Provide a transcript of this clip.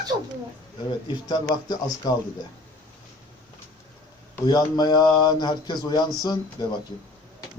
Evet, iftar vakti az kaldı de. Uyanmayan herkes uyansın de bakayım.